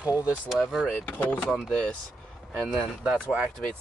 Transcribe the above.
Pull this lever, it pulls on this, and then that's what activates